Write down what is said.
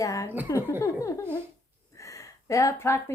อย่าง แล้ว practice.